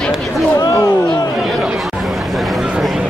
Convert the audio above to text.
Oh.